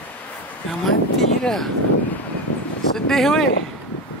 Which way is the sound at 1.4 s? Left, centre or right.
Centre.